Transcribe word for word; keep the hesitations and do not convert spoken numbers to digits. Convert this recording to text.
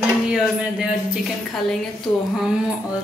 जी और मेरे देवर जी चिकन खा लेंगे, तो हम और।